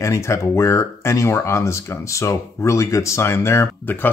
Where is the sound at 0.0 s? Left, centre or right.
Left.